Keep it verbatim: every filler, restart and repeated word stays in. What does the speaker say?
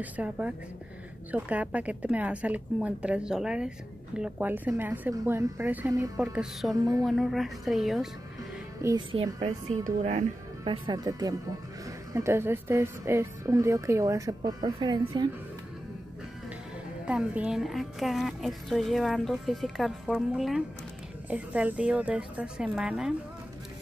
Starbucks. So, cada paquete me va a salir como en tres dólares, lo cual se me hace buen precio a mí porque son muy buenos rastrillos y siempre sí duran bastante tiempo. Entonces este es, es un deal que yo voy a hacer por preferencia. También acá estoy llevando Physical Formula. Está el deal de esta semana.